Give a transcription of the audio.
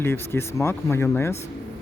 Королівський смак, майонез.